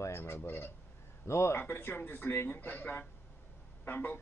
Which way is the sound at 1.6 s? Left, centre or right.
Left.